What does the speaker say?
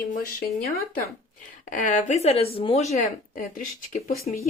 Мишенята, ви зараз зможе трішечки посміятися.